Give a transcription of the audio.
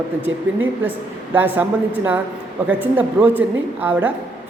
మొత్తం చెప్పింది. ప్లస్ దానికి సంబంధించిన ఒక చిన్న బ్రోచర్ని ఆవిడ.